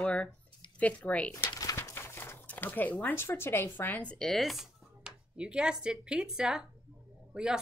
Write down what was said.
Fifth grade. Okay, lunch for today, friends, is, you guessed it, pizza. We